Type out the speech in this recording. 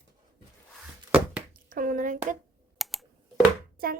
그럼 오늘은 끝! 짠!